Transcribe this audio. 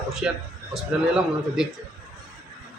বসিরহাট হসপিটালে এলাম ওনাকে দেখতে।